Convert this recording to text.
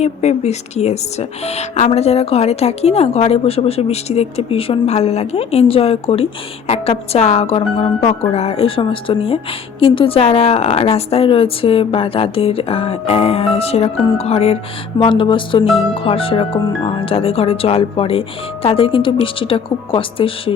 মেপে বৃষ্টি এসছে। আমরা যারা ঘরে থাকি না, ঘরে বসে বসে বৃষ্টি দেখতে ভীষণ ভালো লাগে, এনজয় করি, এক কাপ চা, গরম গরম পকোড়া এই সমস্ত নিয়ে। কিন্তু যারা রাস্তায় রয়েছে বা তাদের সেরকম ঘরের বন্দোবস্ত নেই, ঘর সেরকম যাদের ঘরে জল পড়ে, তাদের কিন্তু বৃষ্টিটা খুব কষ্টের।